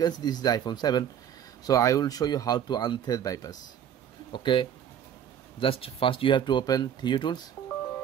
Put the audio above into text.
This is iPhone 7. So I will show you how to untethered bypass. Okay, just first you have to open 3uTools.